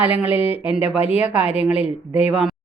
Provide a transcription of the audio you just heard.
കാലങ്ങളിൽ എന്റെ വലിയ കാര്യങ്ങളിൽ ദൈവം.